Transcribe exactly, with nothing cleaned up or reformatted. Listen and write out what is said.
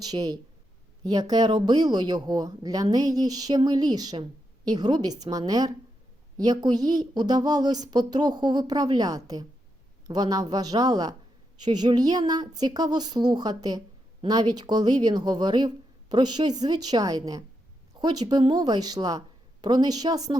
Очей, яке робило його для неї ще милішим, і грубість манер, яку їй удавалось потроху виправляти. Вона вважала, що Жюльєна цікаво слухати, навіть коли він говорив про щось звичайне, хоч би мова йшла про нещасного.